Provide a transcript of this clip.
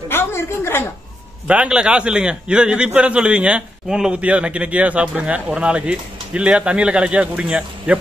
அவங்க இருக்குங்கிறாங்க. பேங்க்ல காசு இல்லைங்க. இது இப்ப என்ன சொல்லுவீங்க? ஸ்பூன்ல ஊத்தியா நக்கி நக்கியா சாப்பிடுங்க ஒரு நாளைக்கு, இல்லையா தண்ணியில கலக்கியா குடிங்க.